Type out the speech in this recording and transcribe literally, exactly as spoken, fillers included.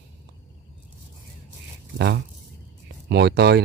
Đó, mồi tơi.